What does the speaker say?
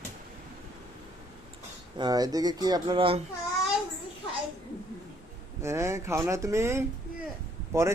এদিকে কি আপনারা হ্যাঁ খাও না তুমি? পরে।